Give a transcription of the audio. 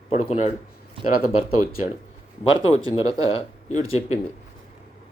పడుకున్నాడు. తర్వాత భర్త వచ్చాడు. భర్త వచ్చిన తర్వాత ఈవిడ చెప్పింది.